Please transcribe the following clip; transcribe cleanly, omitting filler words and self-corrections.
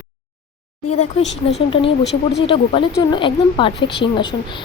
দিয়ে দেখো এই সিংহাসনটা নিয়ে বসে পড়েছি, এটা গোপালের জন্য একদম পারফেক্ট সিংহাসন।